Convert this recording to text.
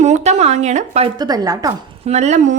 മൂത്ത മാങ്ങയാണ്, പഴുത്തതല്ല കേട്ടോ. നല്ല